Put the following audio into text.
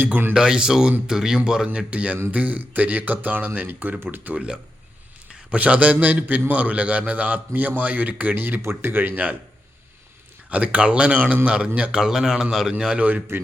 ഈ ഗുണ്ടായിസവും തെറിയും പറഞ്ഞിട്ട് എന്ത് തരീഖത്താണെന്ന് എനിക്കൊരു പിടുത്തമില്ല. പക്ഷെ അതെന്നതിന് പിന്മാറില്ല. കാരണം അത് ആത്മീയമായ ഒരു കെണിയിൽ പെട്ട് കഴിഞ്ഞാൽ അത് കള്ളനാണെന്ന് അറിഞ്ഞാലും അവർ.